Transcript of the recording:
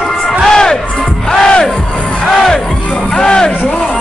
Hey! Hey! Hey! Hey!